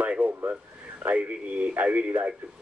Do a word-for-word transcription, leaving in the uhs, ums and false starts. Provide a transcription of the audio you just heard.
My home. I really, I really like to.